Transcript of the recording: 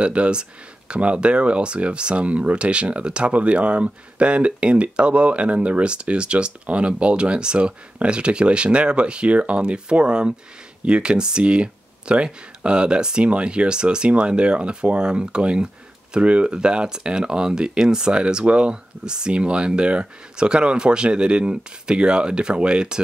That does come out there. We also have some rotation at the top of the arm, bend in the elbow, and then the wrist is just on a ball joint. So nice articulation there, but here on the forearm, you can see, that seam line here. So seam line there on the forearm going through that, and on the inside as well, the seam line there. So kind of unfortunate they didn't figure out a different way to